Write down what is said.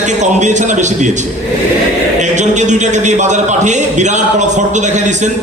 কম দিয়েছে না বেশি দিয়েছে? একজনকে 2 টাকা দিয়ে বাজারে পাঠিয়ে বিরাট বড় ফর্দ দেখা দিয়েছেন।